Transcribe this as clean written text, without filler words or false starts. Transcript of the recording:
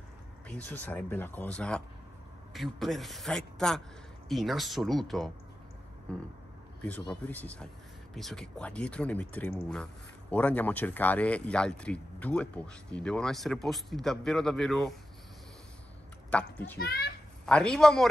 Penso sarebbe la cosa più perfetta in assoluto. Penso proprio di sì, sai. Penso che qua dietro ne metteremo una. Ora andiamo a cercare gli altri due posti. Devono essere posti davvero davvero tattici. Arrivo, amore!